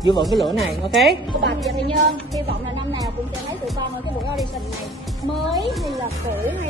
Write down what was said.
Giữ vững cái lửa này, ok. Bạch và Thầy Nhân, hy vọng là năm nào cũng sẽ thấy tụi con ở cái buổi audition này, mới hay là cũ hay.